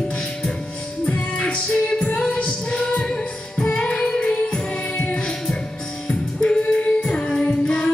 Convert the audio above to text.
That she brushed her heavy hair. Ooh la la.